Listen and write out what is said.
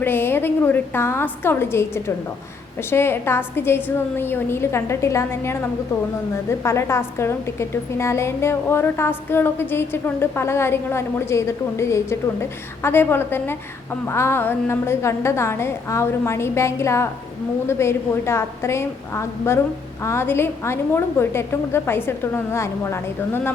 ഇവിടെ ഏതെങ്കിലും ഒരു ടാസ്ക് അവൾ ജയിച്ചിട്ടുണ്ടോ? പക്ഷേ ടാസ്ക് ജയിച്ചതൊന്നും ഈ ഒനിയിൽ കണ്ടിട്ടില്ല എന്ന് തന്നെയാണ് നമുക്ക് തോന്നുന്നത്. പല ടാസ്കുകളും ടിക്കറ്റ് ടു ഫിനാലേന്റെ ഓരോ ടാസ്കുകളൊക്കെ ജയിച്ചിട്ടുണ്ട്. പല കാര്യങ്ങളും അനുമോൾ ചെയ്തിട്ടുമുണ്ട്, ജയിച്ചിട്ടുമുണ്ട്. അതേപോലെ തന്നെ ആ നമ്മൾ കണ്ടതാണ് ആ ഒരു മണി ബാങ്കിൽ ആ 3 പേര് പോയിട്ട് അത്രയും അക്ബറും ആദിലയും അനുമോളും പോയിട്ട് ഏറ്റവും കൂടുതൽ പൈസ എടുത്തുകൊണ്ട് വന്നത് അനുമോളാണ്. ഇതൊന്നും.